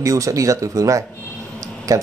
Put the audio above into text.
Bill sẽ đi ra từ hướng này. Kèm.